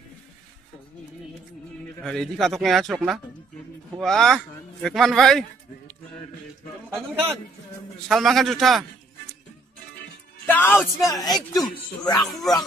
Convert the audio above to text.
Ready ka·tokenga chrokna. Wah, Ekman bhai. Salman Khan. Salman Khan juta. Da·o chinga ekdom rock, rock,